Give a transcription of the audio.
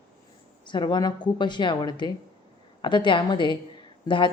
सर्वांना खूप अशी आवडते. आता त्यामध्ये 10